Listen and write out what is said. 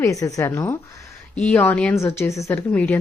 వేసేసాను. ఈ onions వచ్చేసేసరికి medium.